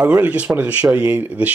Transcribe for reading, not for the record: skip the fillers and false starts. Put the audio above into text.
I really just wanted to show you the